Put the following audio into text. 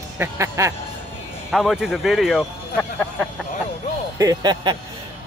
How much is a video? I don't know. Yeah.